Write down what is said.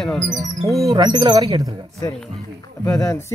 என்ன வருதுங்க? பூ 2 கிலோ வரைக்கும் எடுத்துருக்கேன். சரிங்க. அப்போ அதான்.